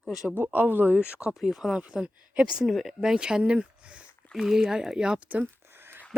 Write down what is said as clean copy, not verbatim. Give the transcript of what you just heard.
Arkadaşlar bu avluyu, şu kapıyı falan filan hepsini ben kendim yaptım.